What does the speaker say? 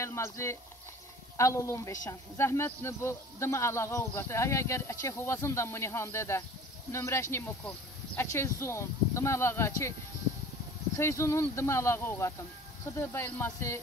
Elmazi əlolon beşən. Zəhmət nıbu, dımə əloğə oqəte. Əy əgər əçəy hovə zındə mıni handedə, nımrəş ni mıko. Əçəy zoon, dımə əloğə, əçəy xıyzonon dımə əloğə oqətın. Xıdo bə Elmazi.